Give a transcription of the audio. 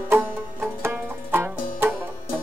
(no speech)